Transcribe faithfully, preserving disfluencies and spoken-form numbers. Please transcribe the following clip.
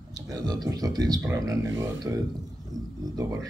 Ne zato što ti ispravljam, nego to je dobar.